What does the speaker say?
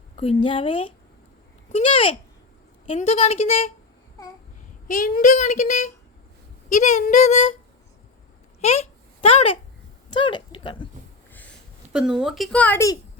കുഞ്ഞാവേ, കുഞ്ഞാവേ, എന്തു കാണിക്കുന്നേ? എന്തു കാണിക്കുന്നേ? ഇതെന്തത്? ഏ, താവിടെ താവിടെ. ഇപ്പൊ നോക്കിക്കോ അടി.